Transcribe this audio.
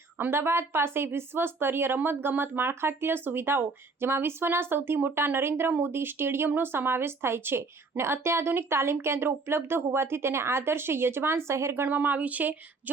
અમદાવાદ પાસે વિશ્વ સ્તરીય રમતગમત માળખાકીય સુવિધાઓ, જેમાં વિશ્વના સૌથી મોટા નરેન્દ્ર મોદી સ્ટેડિયમનો સમાવેશ થાય છે અને અત્યાધુનિક તાલીમ કેન્દ્રો ઉપલબ્ધ હોવાથી તેને આદર્શ યજમાન શહેર ગણવામાં આવ્યું છે. જો.